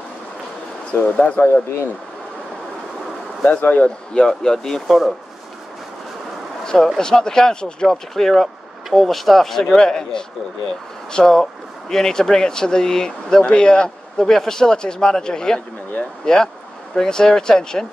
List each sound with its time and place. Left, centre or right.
1.1 s speech: left
3.4 s speech: left
4.1 s a man's voice: centre
4.8 s speech: centre
6.6 s a sound: centre
7.0 s a man's voice: centre
9.8 s a man's voice: centre